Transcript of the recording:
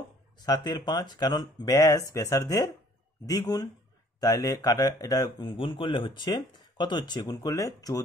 7-এর 5, কারণ ব্যাস ব্যাসার্ধের দ্বিগুণ। তাহলে কাটা এটা গুণ করলে হচ্ছে কত হচ্ছে, গুণ করলে